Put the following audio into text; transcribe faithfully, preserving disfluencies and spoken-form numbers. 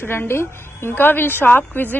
చూడండి. ఇంకా వీళ్ళ షాప్ విజిట్.